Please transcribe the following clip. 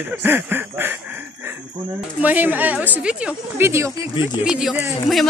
المهم واش فيديو؟ فيديو. فيديو. المهم.